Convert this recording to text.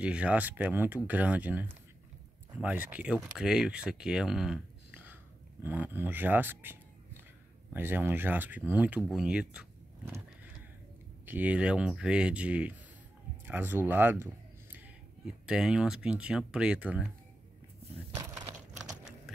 De jaspe é muito grande, né? Mas que eu creio que isso aqui é um jaspe, mas é um jaspe muito bonito, né? Que ele é um verde azulado e tem umas pintinhas pretas, né?